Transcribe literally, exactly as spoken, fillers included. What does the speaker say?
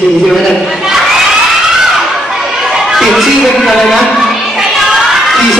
ใช่ไหมเนี่ย เปลี่ยนชื่อเป็นอะไรนะ ที